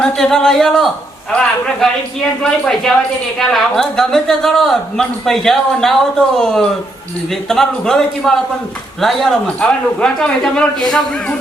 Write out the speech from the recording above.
ટેટા લઈ આલો. હવે આપણે ગરીબ છીએ ને તોય પૈસા હોય તે ડેટા લાવો. હા, ગમે તે કરો, મને પૈસા ના હોય તો તમારો લુગડો વેચી મારો, પણ લઈ આલો મને. હવે લુગડો તો વેચો, પેલો ટેટા.